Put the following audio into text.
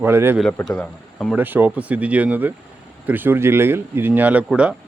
വളരെ വിലപ്പെട്ടതാണ്. നമ്മുടെ ഷോപ്പ് സ്ഥിതി ചെയ്യുന്നത് തൃശ്ശൂർ ജില്ലയിൽ ഇരിഞ്ഞാലക്കുട.